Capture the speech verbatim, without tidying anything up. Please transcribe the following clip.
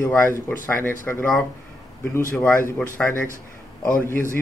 Y is equal sine x का graph, blue से y is equal sine x और ये।